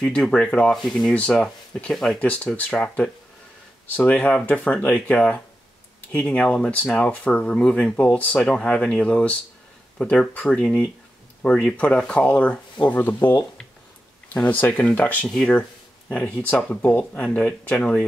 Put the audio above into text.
If you do break it off, you can use a kit like this to extract it. So they have different like heating elements now for removing bolts. I don't have any of those, but they're pretty neat, where you put a collar over the bolt and it's like an induction heater, and it heats up the bolt, and it generally